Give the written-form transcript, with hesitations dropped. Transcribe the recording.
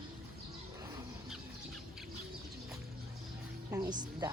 Ng isda.